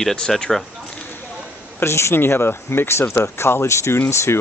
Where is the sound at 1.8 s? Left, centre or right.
Left.